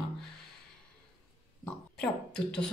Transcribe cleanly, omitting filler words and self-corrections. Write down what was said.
No, però tutto